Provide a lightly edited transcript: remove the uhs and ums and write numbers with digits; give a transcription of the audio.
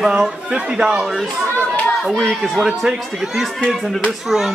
About $50 a week is what it takes to get these kids into this room.